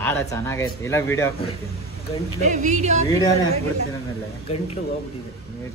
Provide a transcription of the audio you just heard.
ಆಡ ಚೆನ್ನಾಗೈತೆ, ಇಲ್ಲ ವಿಡಿಯೋ ಹಾಕ್ಬಿಡ್ತೀನಿ. ಗಂಟ್ಲು ವಿಡಿಯೋನೇ ಹಾಕ್ಬಿಡ್ತೀನಿ ಆಮೇಲೆ. ಗಂಟ್ಲು ಹೋಗ್ಬಿಟ್ಟಿದೆ.